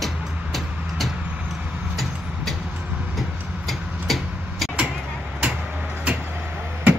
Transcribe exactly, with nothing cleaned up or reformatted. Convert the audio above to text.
(no speech)